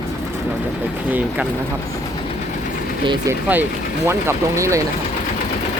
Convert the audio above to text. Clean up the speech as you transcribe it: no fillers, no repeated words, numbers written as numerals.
เราจะไปเทกันนะครับ เทเสร็จค่อยม้วนกลับตรงนี้เลยนะครับ